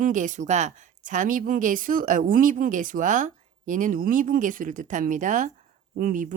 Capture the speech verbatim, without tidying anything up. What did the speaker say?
계수가 좌미분계수, 아, 우미분계수와 얘는 우미분계수를 뜻합니다. 우미분.